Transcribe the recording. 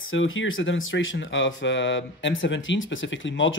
So here's a demonstration of M17, specifically module.